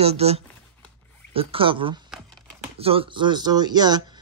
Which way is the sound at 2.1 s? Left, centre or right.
Centre.